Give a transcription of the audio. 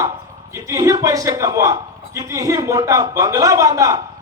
कितीही पैसे कमवा, कितीही मोठा बंगला बांधा.